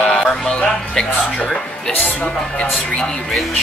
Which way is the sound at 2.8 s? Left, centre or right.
Centre.